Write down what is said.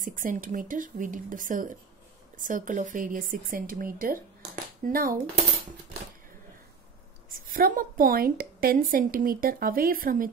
6 centimeter. We did the circle of radius 6 centimeter. Now from a point 10 centimeter away from its